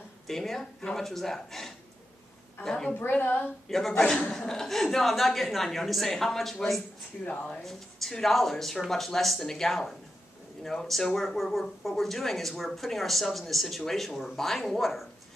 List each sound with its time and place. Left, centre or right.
0.3 s speech: centre
2.9 s a woman's voice: left
3.6 s speech: centre
7.2 s speech: left
7.6 s speech: centre